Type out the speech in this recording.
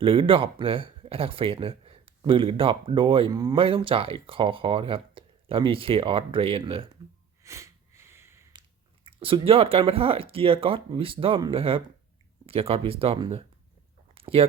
หรือ drop นะ Attack Phase นะ มือหรือ drop โดยไม่ต้องจ่าย call cost ครับ แล้วมี Chaos Drain นะ สุดยอดการปะทะ Gear God Wisdom นะครับ Gear God Wisdom นะ Gear